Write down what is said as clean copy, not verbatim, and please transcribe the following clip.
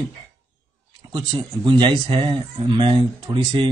कुछ गुंजाइश है, मैं थोड़ी सी।